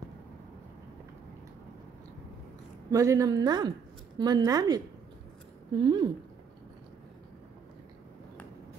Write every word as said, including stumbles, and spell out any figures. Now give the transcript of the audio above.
Malinamnam. Manamit. Mm.